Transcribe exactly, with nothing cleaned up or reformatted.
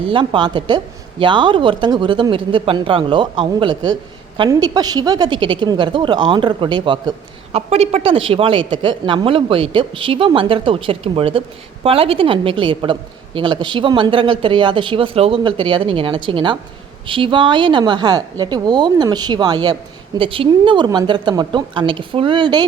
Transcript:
எல்லாம் பார்த்துட்டு யார் ஒருத்தங்க விரதம் இருந்து பண்ணுறாங்களோ அவங்களுக்கு கண்டிப்பாக சிவகதி கிடைக்குங்கிறது ஒரு ஆண்டர்களுடைய வாக்கு. அப்படிப்பட்ட அந்த சிவாலயத்துக்கு நம்மளும் போயிட்டு சிவ மந்திரத்தை உச்சரிக்கும் பொழுது பலவித நன்மைகள் ஏற்படும். எங்களுக்கு சிவ மந்திரங்கள் தெரியாத, சிவ ஸ்லோகங்கள் தெரியாத நீங்கள் நினச்சிங்கன்னா சிவாய நமக இல்லாட்டி ஓம் நம சிவாய இந்த சின்ன ஒரு மந்திரத்தை மட்டும் அன்னைக்கு ஃபுல் டே.